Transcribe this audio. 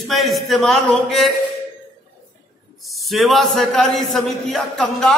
इसमें इस्तेमाल होंगे। सेवा सहकारी समितियां कंगाल।